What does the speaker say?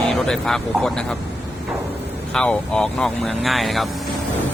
รถไฟฟ้าคูคตนะครับ เข้าออกนอกเมืองง่ายนะครับ